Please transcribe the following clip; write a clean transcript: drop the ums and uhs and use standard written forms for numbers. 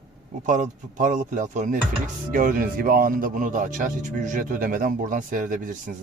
Bu paralı, paralı platform Netflix, gördüğünüz gibi anında bunu da açar. Hiçbir ücret ödemeden buradan seyredebilirsiniz.